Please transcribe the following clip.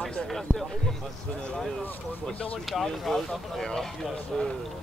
Was, wenn er hier was zuspielen wollt. Ja.